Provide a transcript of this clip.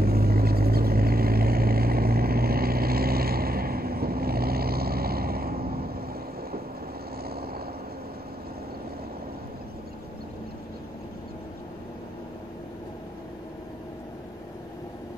(no speech)